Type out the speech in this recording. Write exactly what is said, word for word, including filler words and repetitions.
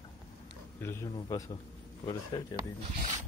Das ist ja nur Wasser. Aber das hält ja wenig.